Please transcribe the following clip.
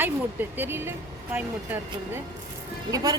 காய் மொட்டு தெரியல, காய் மொட்டை இருக்கிறது. இங்கே பாரு.